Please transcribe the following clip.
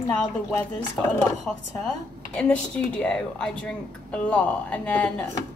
Now the weather's got a lot hotter. In the studio, I drink a lot, and then